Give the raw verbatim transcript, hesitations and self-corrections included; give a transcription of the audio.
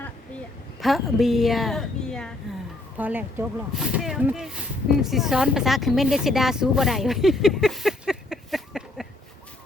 เบีย เพอะเบีย เบีย อ่าพอแล้วจบแล้ว โอเคโอเค อืมสิสอนภาษาเขมรเดซิดาสูบ่ได้.